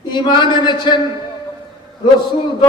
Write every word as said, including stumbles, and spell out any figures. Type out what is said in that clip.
ঈমান এনেছেন, রসুল।